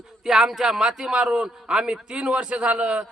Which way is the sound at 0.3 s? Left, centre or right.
Centre.